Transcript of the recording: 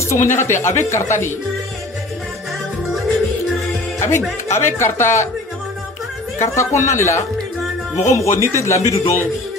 Sɔmɔ Ɲaxate a bɛ Karta de, a bɛ Karta kɔnɔna de la. Mɔgɔ mɔgɔ n'i tɛ Lamidu dɔn.